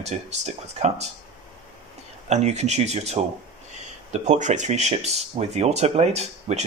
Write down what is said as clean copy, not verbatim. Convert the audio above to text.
To stick with cut, and you can choose your tool. The Portrait 3 ships with the Autoblade, which